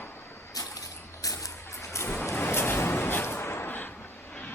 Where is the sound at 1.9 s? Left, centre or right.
Left.